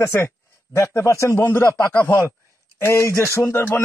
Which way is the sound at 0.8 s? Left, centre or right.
Left.